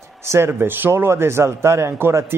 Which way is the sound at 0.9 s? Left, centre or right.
Right.